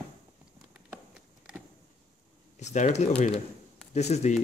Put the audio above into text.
It's directly over here. This is the